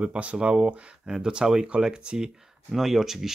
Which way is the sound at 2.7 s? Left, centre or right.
Centre.